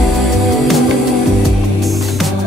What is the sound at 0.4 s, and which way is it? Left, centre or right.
Music, centre.